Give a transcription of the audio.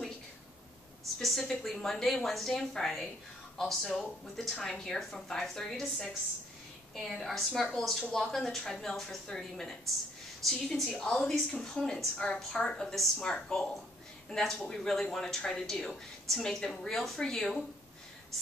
Week, specifically Monday, Wednesday, and Friday, also with the time here from 5:30 to 6, and our SMART goal is to walk on the treadmill for 30 minutes. So you can see all of these components are a part of this SMART goal, and that's what we really want to try to do, to make them real for you.